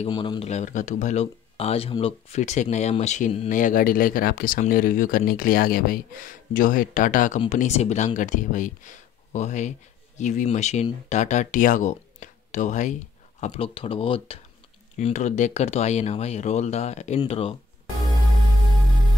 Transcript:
वरहमतुल्लाहि वबरकातुहू। भाई लोग, आज हम लोग फिर से एक नया मशीन, नया गाड़ी लेकर आपके सामने रिव्यू करने के लिए आ गए भाई, जो है टाटा कंपनी से बिलोंग करती है भाई। वो है EV machine Tata Tiago. तो भाई आप लोग थोड़ा बहुत इंट्रो देखकर तो आइए ना भाई, role the intro.